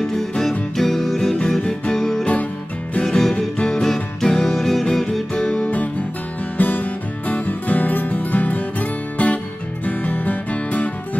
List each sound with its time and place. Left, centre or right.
0.0 s music: centre
5.6 s music: left